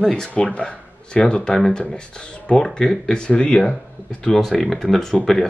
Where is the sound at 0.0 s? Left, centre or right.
Centre.